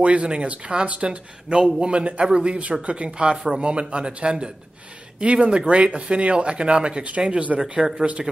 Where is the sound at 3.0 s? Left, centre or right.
Right.